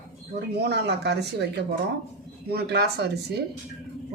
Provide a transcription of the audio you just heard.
ஒரு 3 லாக்கு அரிசி வைக்க போகிறோம். 3 கிளாஸ் அரிசி.